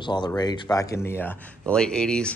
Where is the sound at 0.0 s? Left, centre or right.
Centre.